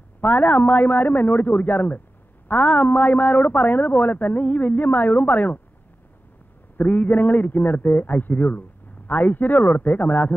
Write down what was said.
പല അമ്മായിമാരും എന്നോട് ചോദിക്കാറുണ്ട്. ആ അമ്മായിമാരോട് പറയണത് പോലെ തന്നെ ഈ വല്യമ്മായിയോടും പറയണു. സ്ത്രീജനങ്ങൾ ഇരിക്കുന്നിടത്തെ ഐശ്വര്യമുള്ളൂ, ഐശ്വര്യമുള്ളിടത്തെ കമലാസന.